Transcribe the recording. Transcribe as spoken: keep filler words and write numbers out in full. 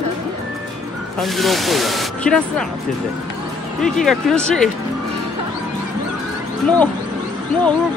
炭治郎っぽいわ。切らすなって言って、息が苦しい、もうもう動か。